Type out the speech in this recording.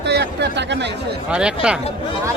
একটা টাকা নাই। আর একটা।